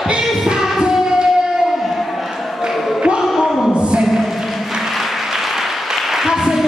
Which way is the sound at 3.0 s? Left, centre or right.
Centre.